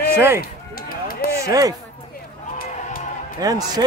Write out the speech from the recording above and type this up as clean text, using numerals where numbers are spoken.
Safe. Safe. And safe.